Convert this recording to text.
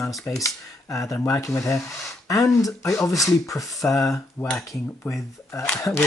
Amount of space that I'm working with here. And I obviously prefer working with